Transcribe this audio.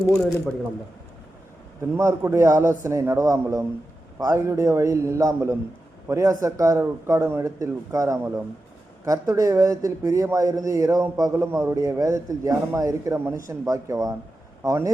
3 வரையும் படிக்கலாம். துன்மார்க்கருடைய ஆலோசனை நடவாமலும், பாவிகளுடைய வழியில் நில்லாமலும், பரியாசக்காரர் உட்காரும் இடத்தில் உட்காராமலும், கர்த்தருடைய வேதத்தில் பிரியமாயிருந்து இரவும் பகலும் அவருடைய வேதத்தில் தியானமாய் இருக்கிற மனுஷன் பாக்கியவான். அவன்.